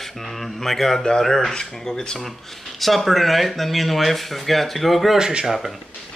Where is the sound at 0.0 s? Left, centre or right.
Centre.